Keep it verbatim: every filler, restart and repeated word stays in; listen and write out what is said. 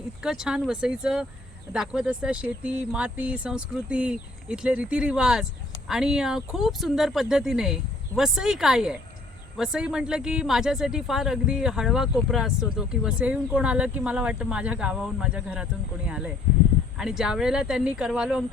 इतकं छान वसईचं दाखवत असतात, शेती, माती, संस्कृती, इथले रीतिरिवाज आणि अ, खूप सुंदर पद्धतीने वसई काय आहे. वसई म्हटलं की माझ्यासाठी फार अगदी हळवा कोपरा असतो तो, की वसईहून कोण आलं की मला वाटतं माझ्या गावाहून, माझ्या घरातून कोणी आलंय. आणि ज्या वेळेला त्यांनी करवालो.